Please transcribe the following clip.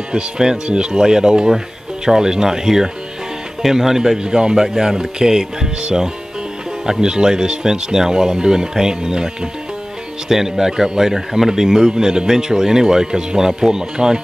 This fence and just lay it over. Charlie's not here. Him and Honeybaby's gone back down to the Cape, so I can just lay this fence down while I'm doing the painting, and then I can stand it back up later. I'm going to be moving it eventually anyway, because when I pour my